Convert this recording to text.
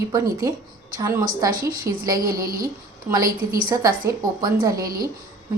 पण इथे छान मस्त अशी शिजल्या गेलेली तुम्हाला इथे दिसत असेल, ओपन झालेली.